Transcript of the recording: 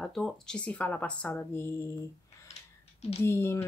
Ci si fa la passata di